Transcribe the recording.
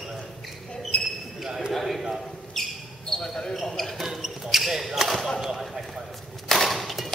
这个还可以高，手背拉动作还太快了。